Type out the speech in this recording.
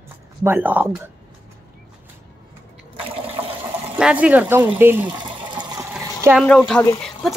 Vlog. मैं ऐसे ही करता हूँ डेली, कैमरा उठा के। पता।